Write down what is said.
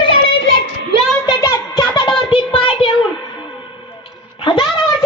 व्यवस्थेच्या छाताडावरती पाय ठेवून हजारो वर्ष.